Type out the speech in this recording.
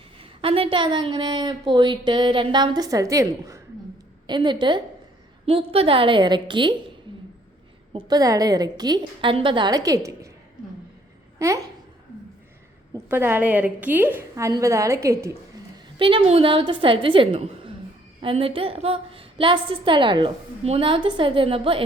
എന്നിട്ട് അതങ്ങനെ പോയിട്ട് രണ്ടാമത്തെ സ്ഥലത്ത് ചെന്നു. എന്നിട്ട് 30 ആളെ ഇറക്കി, 30 ആളെ ഇറക്കി 50 ആളെ കയറ്റി. 30 ആളെ ഇറക്കി 50 ആളെ കയറ്റി. പിന്നെ മൂന്നാമത്തെ സ്ഥലത്ത് ചെന്നു. എന്നിട്ട് അപ്പോൾ ലാസ്റ്റ് സ്ഥലമാണല്ലോ, മൂന്നാമത്തെ സ്ഥലത്ത് ചെന്നപ്പോൾ.